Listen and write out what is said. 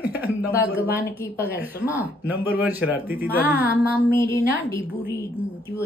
भगवान की कसम। नंबर 1 शरारती थी दादी। माँ, मेरी ना बुरी।